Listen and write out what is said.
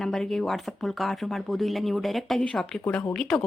ನಂಬರ್ಗೆ ವಾಟ್ಸಪ್ ಮೂಲಕ ಆರ್ಡರ್ ಮಾಡ್ಬೋದು, ಇಲ್ಲ ನೀವು ಡೈರೆಕ್ಟಾಗಿ ಶಾಪ್ಗೆ ಕೂಡ ಹೋಗಿ ತಗೋ.